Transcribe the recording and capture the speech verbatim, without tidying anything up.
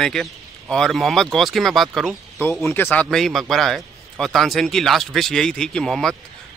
के। और मोहम्मद गौस की मैं बात करूं तो उनके साथ में ही मकबरा है और तानसेन की लास्ट विश यही थी कि मोहम्मद।